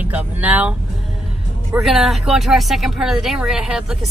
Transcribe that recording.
Of. And now we're gonna go into our second part of the day and we're gonna head up the